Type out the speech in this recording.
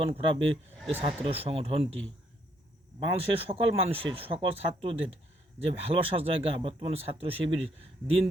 ঘটাবে এই ছাত্র সংগঠনটি। বাংলাদেশের সকল মানুষের, সকল ছাত্রদের যে ভালোবাসার জায়গা, বর্তমানে ছাত্র শিবির দিন।